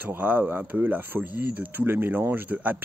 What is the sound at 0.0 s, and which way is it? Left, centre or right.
Speech, right.